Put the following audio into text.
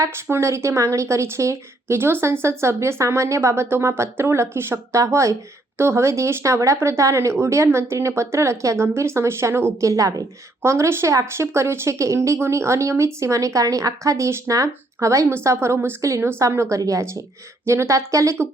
કટાક્ષપૂર્ણ રીતે માંગણી કરી છે કે જો સંસદ સભ્ય સામાન્ય બાબતોમાં પત્રો લખી શકતા હોય તો હવે દેશના વડાપ્રધાન અને ઉડ્ડયન મંત્રીને પત્ર લખી આ ગંભીર સમસ્યાનો ઉકેલ લાવે. કોંગ્રેસે આક્ષેપ કર્યો છે કે ઇન્ડિગોની અનિયમિત સેવાને કારણે આખા દેશના હવાઈ મુસાફરો મુશ્કેલીનો સામનો કરી રહ્યા છે, જેનો તાત્કાલિક.